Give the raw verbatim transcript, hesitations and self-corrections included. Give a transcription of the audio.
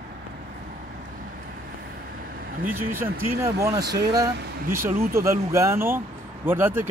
Amici di Santina, buonasera, vi saluto da Lugano. Guardate che